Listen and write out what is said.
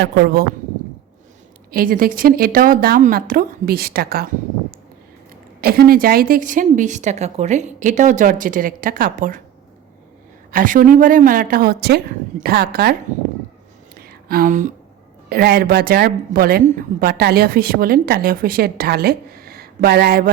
করব। এই যে দেখছেন, এটাও দাম মাত্র 20 টাকা। এখানে যাই দেখছেন 20 টাকা করে। এটাও জর্জেটের একটা কাপড়। আর শনিবারের মেলাটা হচ্ছে ঢাকার রায়ের বাজার বলেন বা টালি অফিস বলেন, টালি অফিসের ঢালে বা রায়ের।